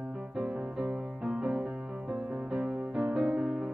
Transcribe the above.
(no speech)